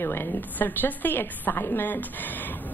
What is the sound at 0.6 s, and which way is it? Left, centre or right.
A woman's voice, left.